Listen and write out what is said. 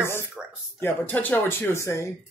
Was gross. Yeah, but touch on what she was saying.